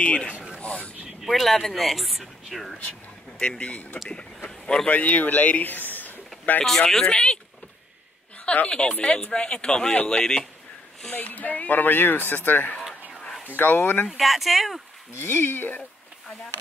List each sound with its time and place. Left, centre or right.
0.0 s speech: left
0.6 s vehicle: left
1.2 s speech: centre
3.3 s a man's voice: left
4.8 s speech: left
6.6 s speech: centre
8.6 s a man's voice: left
11.1 s speech: left
13.6 s speech: left
14.1 s speech: centre
15.3 s speech: left